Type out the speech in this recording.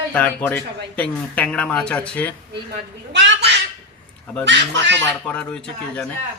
তারপরে ট্যাংরা মাছ আছে, এই মাছগুলো, আবার রুই মাছও বার করা রয়েছে, কে জানে।